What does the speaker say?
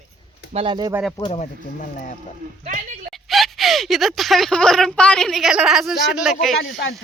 मला लय बऱ्या पोरं मध्ये मला नाही आपण. इथं ताव्यावरून पाणी निघायला अजून शिल्लक आहे. खाली.